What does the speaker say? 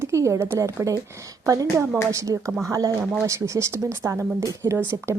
ఈ ఏడాదిలో ఏర్పడే 12 అమావాస్యల యొక్క మహాలయ అమావాస్య విశిష్టమైన స్థానం ఉంది. ఈరోజు సెప్టెంబర్.